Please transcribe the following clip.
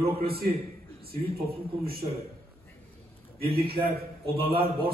Bürokrasi, sivil toplum kuruluşları, birlikler, odalar,